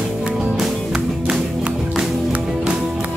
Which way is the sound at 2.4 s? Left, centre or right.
Centre.